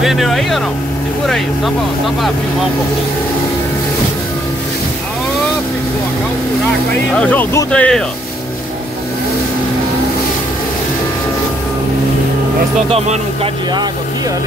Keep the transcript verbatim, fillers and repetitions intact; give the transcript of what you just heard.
Vendo eu aí ou não? Segura aí, só pra, só pra filmar um pouquinho. Ô, pipoca, olha o buraco aí. Olha o João Dutra aí, ó. Nós estamos tomando um bocado de água aqui, ó.